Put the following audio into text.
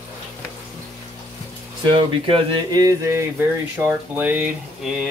So because it is a very sharp blade and